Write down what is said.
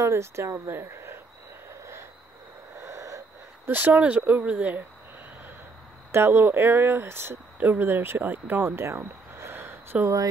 Sun is down there. The sun is over there. That little area, it's over there, it's like gone down. So like.